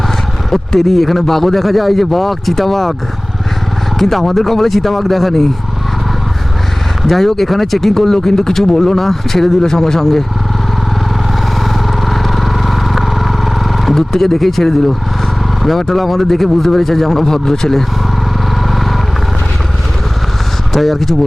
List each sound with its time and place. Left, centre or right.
0.5 s speech: centre
3.9 s speech: centre
7.1 s speech: centre
11.6 s vehicle: centre
13.9 s speech: centre
17.2 s speech: centre
20.7 s speech: centre